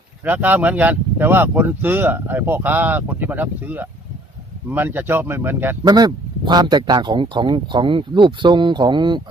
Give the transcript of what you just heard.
ราคาเหมือนกัน แต่ว่าคนซื้อไอ้พ่อค้าคนที่มารับซื้อมันจะชอบไม่เหมือนกัน ไม่ความแตกต่างของรูปทรงของ